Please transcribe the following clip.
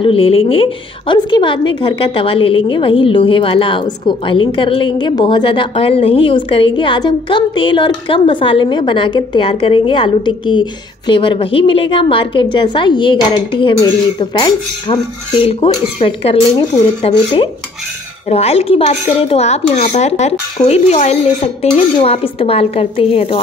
आलू ले लेंगे और उसके बाद में घर का तवा ले लेंगे, वही लोहे वाला, उसको ऑयलिंग कर लेंगे। बहुत ज़्यादा ऑयल नहीं यूज़ करेंगे आज, हम कम तेल और कम मसाले में बना के तैयार करेंगे आलू टिक्की। फ्लेवर वही मिलेगा मार्केट जैसा, ये गारंटी है मेरी। तो फ्रेंड्स हम तेल को स्प्रेड कर लेंगे पूरे तवे पे। और ऑयल की बात करें तो आप यहाँ पर कोई भी ऑयल ले सकते हैं जो आप इस्तेमाल करते हैं। तो।